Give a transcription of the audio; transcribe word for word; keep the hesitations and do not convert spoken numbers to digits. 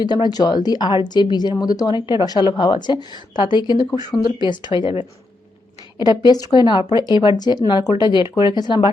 যদি আমরা জল দিই আর যে বীজের মধ্যে তো অনেকটা রসালো ভাব আছে, তাতেই কিন্তু খুব সুন্দর পেস্ট হয়ে যাবে। এটা পেস্ট করে নেওয়ার পরে এবার যে নারকোলটা গ্রেট করে রেখেছিলাম বা।